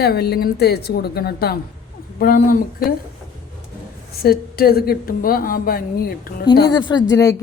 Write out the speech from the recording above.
ലെവലിൽ ഇങ്ങനെ തേച്ച് കൊടുക്കണം കേട്ടോ. അപ്പോഴാണ് നമുക്ക് സെറ്റ് ചെയ്ത് കിട്ടുമ്പോൾ ആ ഭംഗി കിട്ടുള്ളൂ. ഇനി ഇത് ഫ്രിഡ്ജിലേക്ക്.